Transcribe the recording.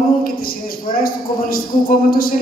Και της συνεισφοράς του Κομμουνιστικού Κόμματος.